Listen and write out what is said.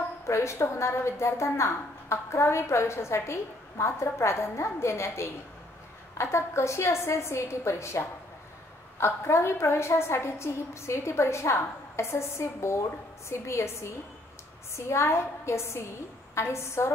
प्रविष्ट होणाऱ्या विद्यार्थ्यांना 11वी प्रवेशासाठी मात्र प्राधान्य देण्यात येईल. आता कशी असेल CET परीक्षा? 11वी प्रवेशासाठीची ही CET परीक्षा SSC board, CBSE, CISCE आणि सर्व.